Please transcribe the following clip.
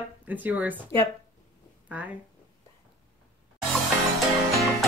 It's yours. Yep. Bye.